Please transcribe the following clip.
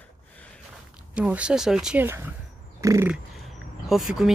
Nu, să sălciel. O fi cu mine.